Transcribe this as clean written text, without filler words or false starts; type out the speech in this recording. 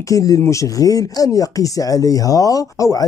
للمشغل أن يقيس عليها أو على.